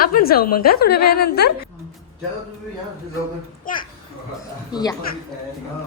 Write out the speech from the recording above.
आपण जाऊ मग का थोड्या वेळानंतर. चला तुम्ही या लवकर. या.